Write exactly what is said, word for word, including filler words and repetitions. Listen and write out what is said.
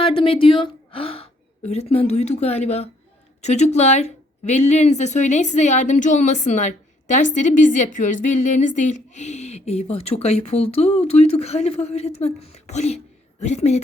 Yardım ediyor. Öğretmen duydu galiba. Çocuklar, velilerinize söyleyin size yardımcı olmasınlar. Dersleri biz yapıyoruz, velileriniz değil. Eyvah, çok ayıp oldu. Duydu galiba öğretmen. Poli, öğretmene.